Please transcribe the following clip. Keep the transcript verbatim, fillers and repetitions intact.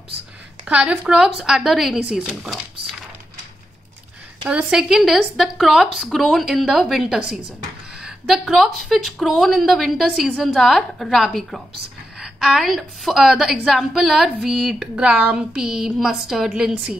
Kharif crops are the rainy season crops. Now the second is the crops grown in the winter season. The crops which grown in the winter seasons are Rabi crops. And uh, the example are wheat, gram, pea, mustard, linseed.